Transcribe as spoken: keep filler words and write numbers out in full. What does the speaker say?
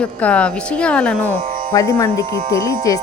యొక్క విషయాలను పది మందికి తెలియజేస్తే.